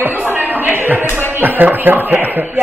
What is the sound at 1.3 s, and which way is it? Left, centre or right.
Speech, right.